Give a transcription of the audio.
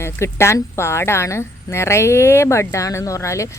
കിട്ടാൻ പാടാണ്. നിറയെ ബഡാണെന്ന് പറഞ്ഞാൽ.